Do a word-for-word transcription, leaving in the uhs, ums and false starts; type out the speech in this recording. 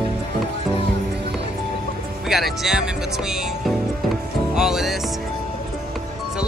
We got a gym in between all of this. So.